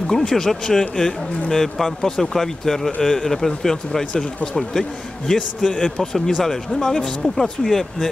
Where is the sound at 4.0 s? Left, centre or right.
Left.